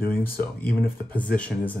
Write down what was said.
Doing so, even if the position isn't.